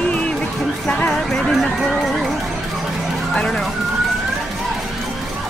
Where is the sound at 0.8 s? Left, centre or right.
Centre.